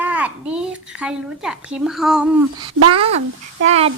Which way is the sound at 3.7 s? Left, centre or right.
Centre.